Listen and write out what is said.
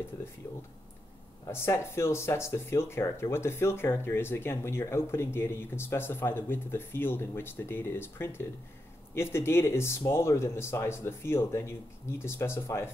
Of the field. SetFill sets the fill character. What the fill character is, again, when you're outputting data, you can specify the width of the field in which the data is printed. If the data is smaller than the size of the field, then you need to specify a